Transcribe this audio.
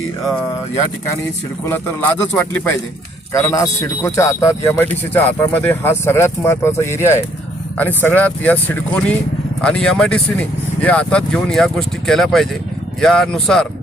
या ठिकाणी सिडकोला तर लाजच वाटली पाहिजे, कारण आज सिडकोच्या हातात, MIDCच्या हातामध्ये हा सगळ्यात महत्त्वाचा एरिया आहे आणि सगळ्यात या सिडकोनी आणि MIDCनी या हातात घेऊन या गोष्टी केल्या पाहिजे. यानुसार.